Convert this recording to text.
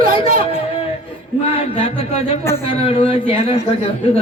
मार दात कज पोका रडू त्यार.